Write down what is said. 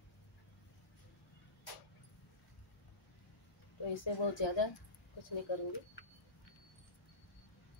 तो इसे बहुत ज़्यादा कुछ नहीं करूँगी।